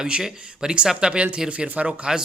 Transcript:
છે. પરીક્ષા આપતા પહેલ ફેરફારો ખાસ.